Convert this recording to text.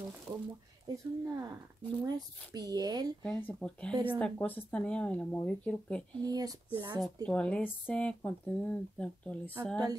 Como es una, no es piel. Espérense, porque esta cosa, esta niña me la movió. Quiero que ni es plástico. Se actualice, contenido de actualizar.